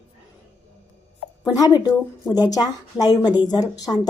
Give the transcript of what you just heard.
पुन्हा भेटू उद्याच्या लाईव्हमध्ये. जर शांत.